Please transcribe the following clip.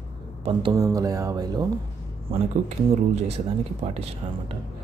1950లో మనకు king rule చేసేదానికి పాటించినారు అనమాట.